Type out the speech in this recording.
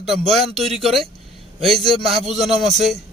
একটা বয়ান তৈরি করে। এই যে মাহফুজ আনাম আছে,